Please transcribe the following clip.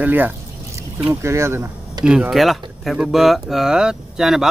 လံဧါ, ဆိကမိၣ်ကဲလံဧါ. ကဲလီၤ ဖဲဘၢဘၢ, ကန့ၣ်ဘၣ်.